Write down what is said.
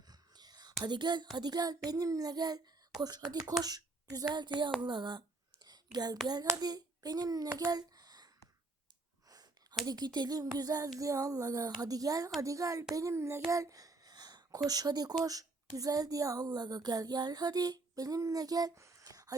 Hadi gel, hadi gel benimle gel. Koş hadi koş güzel diyarlara. Gel gel hadi benimle gel. Hadi gidelim güzel diyarlara. Hadi gel, hadi gel benimle gel. Koş hadi koş güzel diyarlara. Gel gel hadi benimle gel.